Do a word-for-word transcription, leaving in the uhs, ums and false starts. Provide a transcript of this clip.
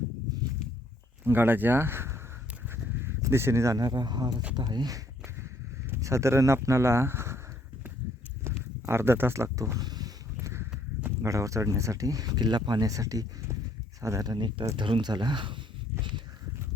गडाच्या दिशेने जाणारा हा रस्ता आहे. साधारण आपणाला अर्धा तास लागतो गडावर चढण्यासाठी. किल्ला पाहण्यासाठी साधारण एक तास धरून चला.